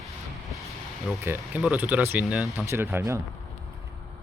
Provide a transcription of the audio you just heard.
이렇게 캠버를 조절할 수 있는 장치를 달면.